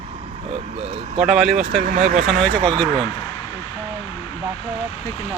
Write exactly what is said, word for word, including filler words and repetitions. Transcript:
কটা বালি বস্তা এরকমভাবে বসানো হয়েছে, কত দূর পর্যন্ত? বাঁকুড়া থেকে না।